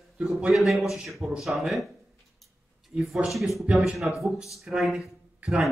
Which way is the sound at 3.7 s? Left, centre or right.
Centre.